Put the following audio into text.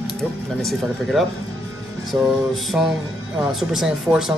Oh, let me see if I can pick it up. So Super Saiyan 4 Son.